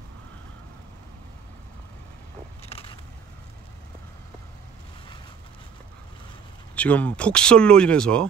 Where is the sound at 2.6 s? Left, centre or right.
Left.